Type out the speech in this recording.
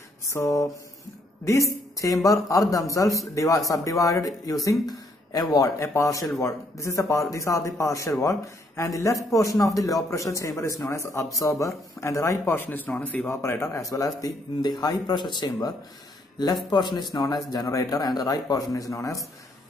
So these chamber are themselves subdivided using a wall, a partial wall. These are the partial wall, and the left portion of the low pressure chamber is known as absorber and the right portion is known as evaporator, as well as in the high pressure chamber, left portion is known as generator and the right portion is known as